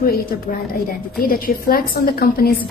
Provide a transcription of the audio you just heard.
Create a brand identity that reflects on the company's